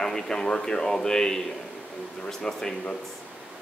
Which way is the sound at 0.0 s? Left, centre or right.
Centre.